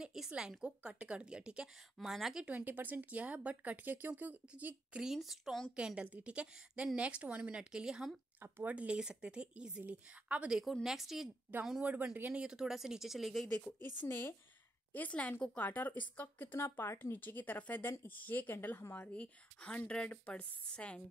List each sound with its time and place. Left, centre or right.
0.0 s a sound: centre
0.3 s speech: centre
2.0 s speech: centre
2.4 s speech: right
4.9 s speech: centre
5.8 s speech: centre
8.4 s speech: right
10.6 s speech: centre
11.5 s speech: right
12.4 s speech: centre
13.5 s speech: centre
13.9 s speech: left
16.6 s speech: left
18.9 s speech: centre